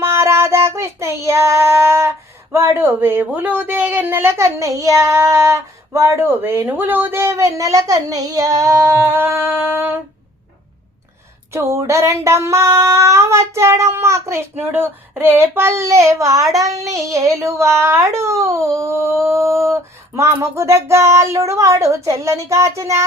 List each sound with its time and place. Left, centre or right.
0.0 s child singing: right
11.5 s child singing: right
16.6 s female singing: right
17.1 s child singing: right